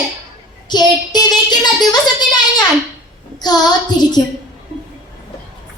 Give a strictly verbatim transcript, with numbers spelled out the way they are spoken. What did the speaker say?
കെട്ടിവെക്കുന്ന ദിവസത്തിനായി ഞാൻ കാത്തിരിക്കും.